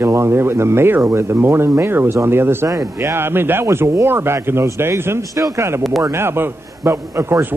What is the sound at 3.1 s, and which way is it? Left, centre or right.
Speech, right.